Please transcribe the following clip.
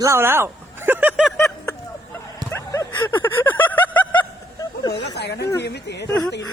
เหล้าแล้ว เผลอๆก็ใส่กันทั้งทีมไม่ตีโดนตีน